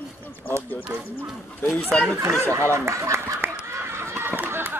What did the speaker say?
Okay, okay. So you submit finish, hala me.